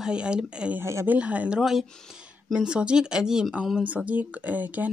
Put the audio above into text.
هيقابلها الرائي من صديق قديم أو من صديق كان.